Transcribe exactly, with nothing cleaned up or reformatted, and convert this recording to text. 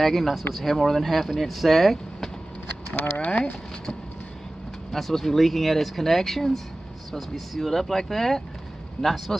Sagging, not supposed to have more than half an inch sag. All right. Not supposed to be leaking at its connections. It's supposed to be sealed up like that. Not supposed